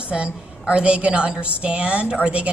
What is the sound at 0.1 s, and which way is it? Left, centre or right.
A woman's voice, right.